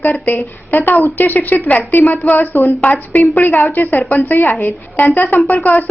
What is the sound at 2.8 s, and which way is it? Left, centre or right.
A woman's voice, left.